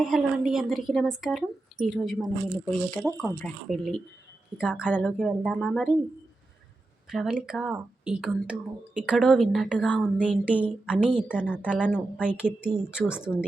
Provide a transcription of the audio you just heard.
Hello అండి, అందరికీ నమస్కారం. ఈరోజు మనం వినబోయే కథ కాంట్రాక్ట్ పెళ్ళి. ఇక కథలోకి వెళ్దామా మరి? ప్రవళిక ఈ గొంతు ఎక్కడో విన్నట్టుగా ఉందేంటి అని తన తలను పైకెత్తి చూస్తుంది.